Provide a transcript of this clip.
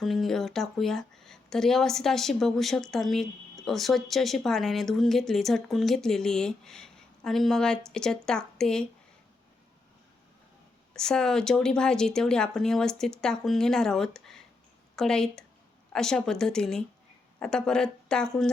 टाकूया. तर व्यवस्थित अशी बघू शकता, मी स्वच्छ अशी पाण्याने धुवून घेतली, झटकून घेतलेली आहे. आणि मग याच्यात टाकते. जेवढी भाजी तेवढी आपण व्यवस्थित टाकून घेणार आहोत कढाईत अशा पद्धतीने. आता परत टाकून.